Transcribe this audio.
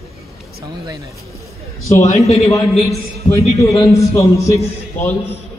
Sound जायना. So Anthony Ward needs 22 runs from 6 balls.